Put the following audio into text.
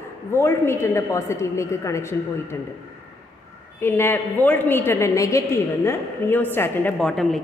Volt മീറ്ററിന്റെ പോസിറ്റീവിലേക്ക് connection പോയിട്ടുണ്ട്. പിന്നെ volt മീറ്ററിന്റെ negative എന്ന് റിയോസ്റ്റാറ്റിന്റെ ബോട്ടമിലേക്ക്.